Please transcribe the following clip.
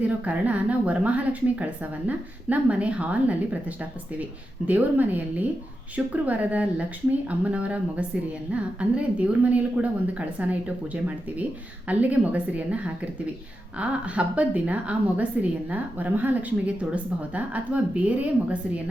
ಇರೋ ಕಾರಣ ನಾವು ವರಮಹಾಲಕ್ಷ್ಮಿ ಕಳಸವನ್ನು ನಮ್ಮ ಮನೆ ಹಾಲ್ನಲ್ಲಿ ಪ್ರತಿಷ್ಠಾಪಿಸ್ತೀವಿ. ದೇವ್ರ ಮನೆಯಲ್ಲಿ ಶುಕ್ರವಾರದ ಲಕ್ಷ್ಮಿ ಅಮ್ಮನವರ ಮೊಗಸಿರಿಯನ್ನು, ಅಂದರೆ ದೇವ್ರ ಮನೆಯಲ್ಲೂ ಕೂಡ ಒಂದು ಕಳಸನ ಇಟ್ಟು ಪೂಜೆ ಮಾಡ್ತೀವಿ, ಅಲ್ಲಿಗೆ ಮೊಗಸಿರಿಯನ್ನು ಹಾಕಿರ್ತೀವಿ. ಆ ಹಬ್ಬದ ದಿನ ಆ ಮೊಗಸಿರಿಯನ್ನು ವರಮಹಾಲಕ್ಷ್ಮಿಗೆ ತೊಡಸ್ಬಹುದಾ ಅಥವಾ ಬೇರೆ ಮೊಗಸಿರಿಯನ್ನು?